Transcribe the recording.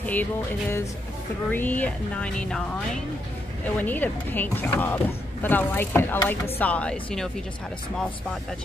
Table, it is $3.99. It would need a paint job, but I like it. I like the size. You know, if you just had a small spot that